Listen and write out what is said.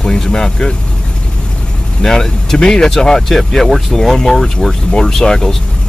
Cleans them out good. Now, to me, that's a hot tip. Yeah, it works the lawnmowers, works the motorcycles.